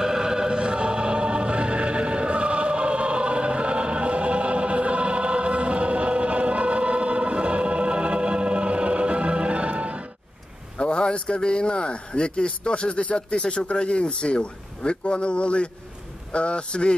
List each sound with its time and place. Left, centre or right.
0.0 s music: right
10.8 s speech: left